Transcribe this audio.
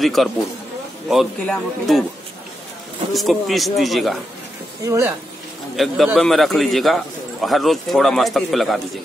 कर्पूर और दूब, इसको पीस दीजिएगा, एक डब्बे में रख लीजिएगा और हर रोज थोड़ा मस्तक पे लगा दीजिएगा।